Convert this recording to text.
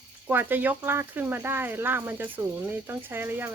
กว่าจะยกรากขึ้นมาได้ รากมันจะสูงนี่ต้องใช้ระยะ